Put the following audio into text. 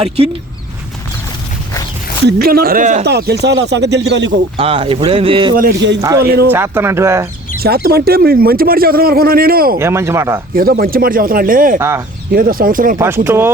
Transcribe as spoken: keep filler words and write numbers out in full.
Kid కిడ్లు అరే. తెలుసా నా సంగతి తెలుసు కదా నీకు. ఆ, ఇప్పుడేంది? వాళ్ళకి ఆ, నేను? చేస్తానంటివే. చేస్తామంటే మీ మంచి మాట చెబుతున్నాం అనుకున్నా నేను. ఏం మంచి మాట? ఏదో మంచి మాట చెబుతున్నాడులే. ఆ. ఏదో సంవత్సరాలు ఫస్ట్.